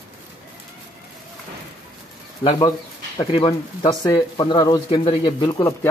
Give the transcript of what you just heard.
लगभग तकरीबन 10 से 15 रोज़ के अंदर ये बिल्कुल अब तैयार।